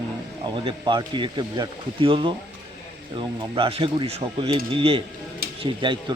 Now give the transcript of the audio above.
আমাদের পার্টির একটা বিরাট ক্ষতি হলো এবং আমরা আশা করি সকলে মিলে সেই দায়িত্ব।